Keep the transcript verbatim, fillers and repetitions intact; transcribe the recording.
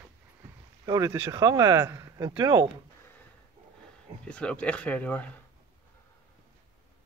Oh, dit is een gang, een tunnel. Dit loopt echt ver door.